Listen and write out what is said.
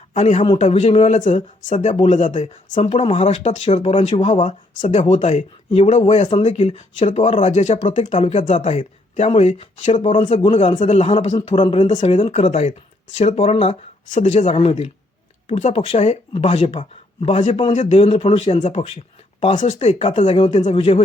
आणि हा मोठा विजय मिळवल्याचं सध्या बोललं जात आहे. संपूर्ण महाराष्ट्रात शरद पवारांची वाहवा सध्या होत आहे. एवढं वय असताना देखील शरद पवार राज्याच्या प्रत्येक तालुक्यात जात आहेत. त्यामुळे शरद पवारांचं गुणगान सध्या लहानापासून थोरांपर्यंत सगळेजण करत आहेत. शरद पवारांना सध्याच्या जागा मिळतील. पुढचा पक्ष आहे भाजपा. भाजपा म्हणजे देवेंद्र फडणवीस यांचा पक्ष. 65 ते 71 जागेवर त्यांचा विजय होईल.